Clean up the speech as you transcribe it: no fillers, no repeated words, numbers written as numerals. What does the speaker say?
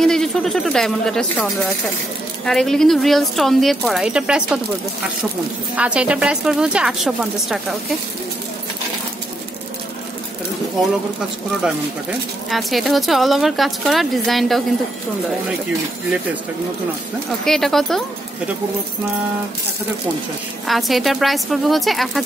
কিন্তু এই যে ছোট ছোট ডায়মন্ড কাটের স্টোন রয়েছে, আর এগুলো কিন্তু রিয়েল স্টোন দিয়ে করা। এটা প্রাইস কত পড়বে? 850। আচ্ছা, এটা প্রাইস পড়বে হচ্ছে 850 টাকা। ওকে, অল ওভার কাজ করা ডায়মন্ড কাটে। আচ্ছা, এটা হচ্ছে অল ওভার কাজ করা, ডিজাইনটাও কিন্তু খুব সুন্দর, অনেক ইউনিক, লেটেস্ট, একদম নতুন আসছে। ওকে, এটা কত? এটা পড়বে আপনার 1050। আচ্ছা, এটার প্রাইস পড়বে হচ্ছে।